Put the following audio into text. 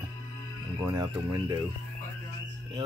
I'm going out the window.